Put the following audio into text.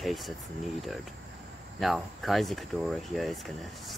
Case it's needed. Now, Kaiser Kedora here is gonna